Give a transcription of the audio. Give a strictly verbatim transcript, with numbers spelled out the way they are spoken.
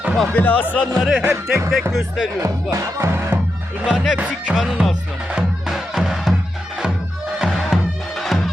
Bak böyle aslanları hep tek tek gösteriyorum. Bak. Bunların hepsi kanın aslanı.